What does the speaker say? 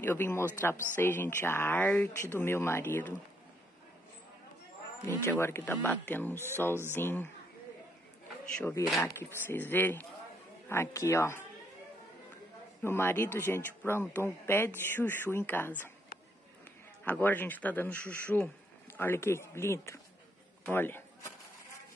Eu vim mostrar pra vocês, gente, a arte do meu marido. Gente, agora que tá batendo um solzinho. Deixa eu virar aqui pra vocês verem. Aqui, ó. Meu marido, gente, plantou um pé de chuchu em casa. Agora, gente, tá dando chuchu. Olha aqui, que lindo. Olha.